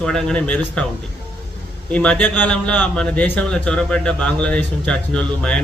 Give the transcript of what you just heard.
పడంగానే మెరుస్తూ ఉంటాయి. ఈ మధ్యకాలంలో మన దేశంలో చొరబడ్డ బంగ్లాదేశ్ నుంచి వచ్చిన వాళ్ళు, మయన్మార్.